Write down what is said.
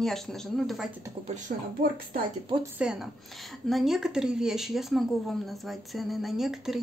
Конечно же, ну давайте такой большой набор. Кстати, по ценам. На некоторые вещи я смогу вам назвать цены, на некоторые.